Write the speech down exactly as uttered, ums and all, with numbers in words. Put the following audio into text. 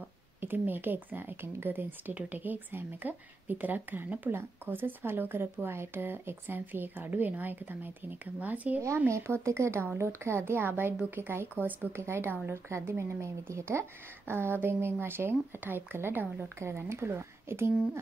ඉතින් මේක එක්සෑම්, ඒ කියන්නේ ගර්ත ඉන්ස්ටිටියුට් එකේ එක්සෑම් එක විතරක් කරන්න පුළුවන්. කෝසස් ෆලෝ කරපු අයට එක්සෑම් ෆී එක අඩු වෙනවා. ඒක තමයි තියෙන එකම වාසිය. ඔයා මේ පොත් එක ඩවුන්ලෝඩ් කරද්දී ආබයිට් බුක් එකයි කෝස් බුක් එකයි ඩවුන්ලෝඩ් කරද්දී මෙන්න මේ විදිහට වෙන් වෙන් වශයෙන් ටයිප් කරලා ඩවුන්ලෝඩ් කරගන්න පුළුවන්. ඉතින්.